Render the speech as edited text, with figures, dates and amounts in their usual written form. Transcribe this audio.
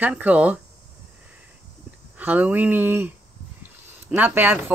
Kind of cool. Halloweeny. Not bad for.